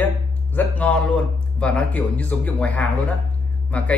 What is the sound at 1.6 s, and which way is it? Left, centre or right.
Speech, centre.